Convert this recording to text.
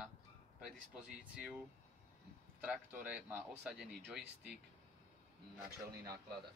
Predispozíciu v traktore má osadený joystick na čelný nakladač.